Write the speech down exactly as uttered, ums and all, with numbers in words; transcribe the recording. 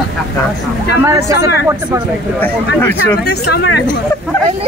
আমার জ্যাকেটটা পরতে পারবো। আমাদের সামার এখন।